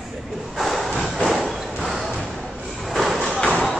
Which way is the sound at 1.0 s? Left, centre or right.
Centre.